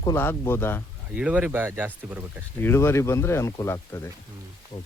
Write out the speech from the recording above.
ಅನುಕೂಲ ಆಗ್ಬೋದಾ? ಇಳುವರಿ ಜಾಸ್ತಿ ಬರ್ಬೇಕಷ್ಟೇ. ಇಳುವರಿ ಬಂದರೆ ಅನುಕೂಲ ಆಗ್ತದೆ.